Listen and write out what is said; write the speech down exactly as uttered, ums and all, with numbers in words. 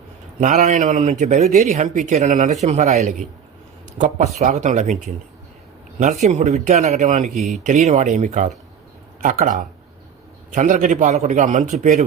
నారాయణవనం నుంచి బయలుదేరి హంపి చేరిన నరసింహరాయలకి గొప్ప స్వాగతం లభించింది. నరసింహుడు విద్యానగరానికి తెలియని వాడేమీ కాదు. అక్కడ చంద్రగిరి పాలకుడిగా మంచి పేరు.